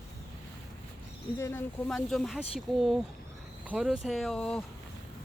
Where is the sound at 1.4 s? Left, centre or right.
Centre.